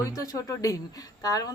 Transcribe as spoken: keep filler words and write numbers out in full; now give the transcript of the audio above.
ওই তো ছোট ডিম, তার।